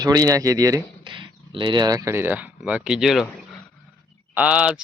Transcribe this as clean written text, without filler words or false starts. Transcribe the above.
છોડી નાખી અત્યારે, લઈ રહ્યા, રખડી રહ્યા. બાકી જોઈ લો આ.